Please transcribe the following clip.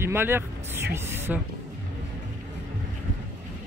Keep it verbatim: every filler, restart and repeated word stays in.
Mahler Suisse.